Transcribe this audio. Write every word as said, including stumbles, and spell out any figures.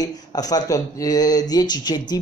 Ha fatto eh, dieci centimetri.